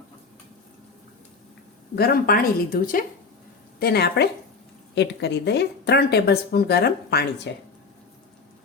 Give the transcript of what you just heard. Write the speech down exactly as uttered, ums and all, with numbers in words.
ગરમ પાણી લીધું છે, તેને આપણે એડ કરી દઈએ. ત્રણ ટેબલ સ્પૂન ગરમ પાણી છે.